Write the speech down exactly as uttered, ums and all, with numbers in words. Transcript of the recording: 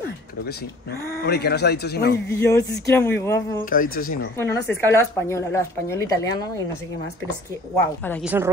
Creo que sí, ¿no? Hombre, ¿y qué nos ha dicho si no? Ay, Dios, es que era muy guapo. ¿Qué ha dicho si no? Bueno, no sé, es que hablaba español, hablaba español, italiano y no sé qué más, pero es que, wow. Ahora aquí son.